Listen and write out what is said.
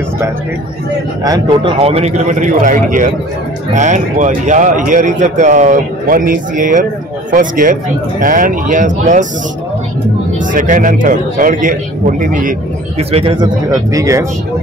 Basket and total how many kilometer you ride here. And yeah, here is the one is here first gear and yes plus second and third gear only. This vehicle is three gears.